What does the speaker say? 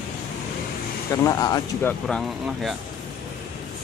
Karena AA juga kurang ngeh ya.